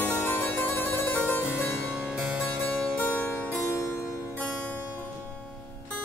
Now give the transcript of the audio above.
(no speech)